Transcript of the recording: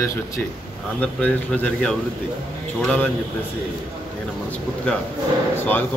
వచ్చి ఆంధ్రప్రదేశ్లో జరిగే అభివృద్ధి చూడాలని చెప్పేసి నేను మనస్ఫూర్తిగా స్వాగతం.